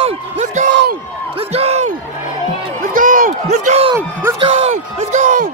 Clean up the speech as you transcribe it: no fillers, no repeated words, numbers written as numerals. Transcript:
Let's go! Let's go! Let's go! Let's go! Let's go! Let's go!